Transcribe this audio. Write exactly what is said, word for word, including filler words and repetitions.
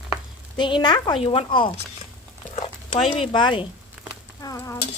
Think enough or you want all? For everybody. Um,